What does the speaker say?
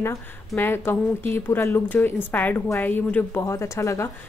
ना मैं कहूँ कि ये पूरा लुक जो इंस्पायर्ड हुआ है ये मुझे बहुत अच्छा लगा।